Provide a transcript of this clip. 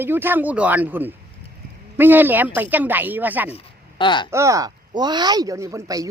อยู่ทางอุดรพุ้น แม่ใหญ่แหลมไปจั่งใดว่าซั่น เออ โอ้ย เดี๋ยวนี้เพิ่นไปอยู่